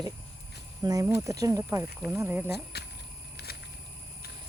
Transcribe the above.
നന്നായി മൂത്തിട്ടുണ്ട്, പഴുക്കുമെന്ന് അറിയില്ല.